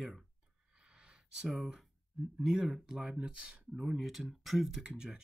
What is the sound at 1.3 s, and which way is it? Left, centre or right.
Speech, centre.